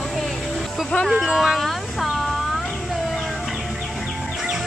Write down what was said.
คุณพ่อมีงวง 3 2 1